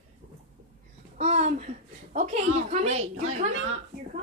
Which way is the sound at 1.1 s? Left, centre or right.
Right.